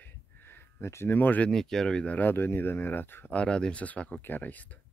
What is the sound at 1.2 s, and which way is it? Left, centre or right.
Speech, left.